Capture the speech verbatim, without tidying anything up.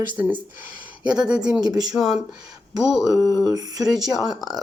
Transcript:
Ya da dediğim gibi şu an bu e, süreci.